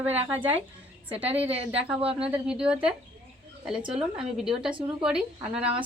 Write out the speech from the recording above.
রাখা যায় সেটারই দেখাবো আপনাদের ভিডিওতে। তাহলে চলুন আমি ভিডিওটা শুরু করি, আপনারা আমার।